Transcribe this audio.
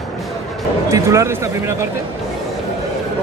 Titular de esta primera parte.